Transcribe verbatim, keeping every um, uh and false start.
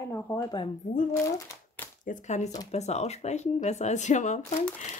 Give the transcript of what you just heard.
Kleiner Haul beim Woolworth. Jetzt kann ich es auch besser aussprechen, besser als hier am Anfang.